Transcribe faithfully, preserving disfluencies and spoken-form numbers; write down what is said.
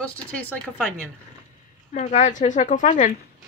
Supposed to taste like a Funyun. Oh my god, it tastes like a Funyun.